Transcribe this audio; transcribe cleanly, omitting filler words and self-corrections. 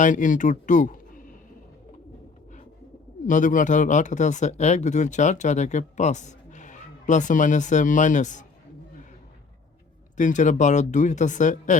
9 into 2, 9 দুগুণ 18, 8, হাতে আছে 1, 2 দুগুণ 4, 4 একে 5, প্লাসে মাইনাসে মাইনাস, 3 4 12, 2, হাতে আছে 1।